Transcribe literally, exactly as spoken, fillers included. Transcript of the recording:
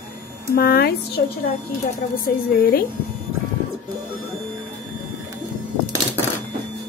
Mas, deixa eu tirar aqui já pra vocês verem.